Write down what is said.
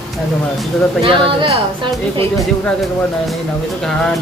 હા, તો મારા હર્ષિતા તો તૈયાર જ ના, હવે છે. એ કોઈ દિવસ એવું ના કે નહીં ના હોય તો કે હા.